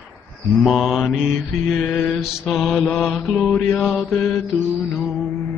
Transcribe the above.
Manifiesta la gloria de tu nombre.